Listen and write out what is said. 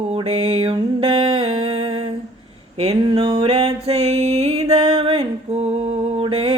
കൂടെയുണ്ട്, എന്നുര ചെയ്തവൻ കൂടെ.